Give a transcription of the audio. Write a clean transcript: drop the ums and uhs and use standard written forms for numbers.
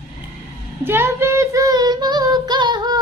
जब जुल्मों का हो।